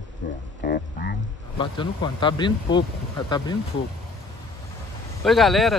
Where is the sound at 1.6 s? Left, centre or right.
Centre.